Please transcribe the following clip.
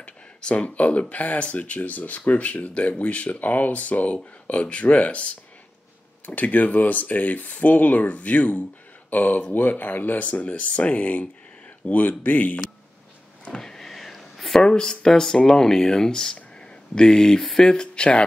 Some other passages of Scripture that we should also address to give us a fuller view of what our lesson is saying would be 1 Thessalonians, the 5th chapter.